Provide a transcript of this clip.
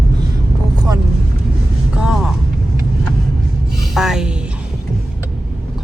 ผู้คน ก็ ไป